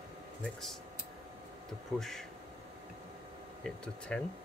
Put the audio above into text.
Next, to push it to 10.